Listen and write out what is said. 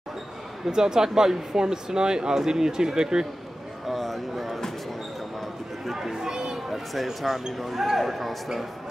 Lenzelle, talk about your performance tonight, leading your team to victory. I just wanted to come out and get the victory. At the same time, you want to work on stuff.